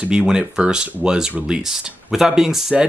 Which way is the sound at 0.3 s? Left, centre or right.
Centre.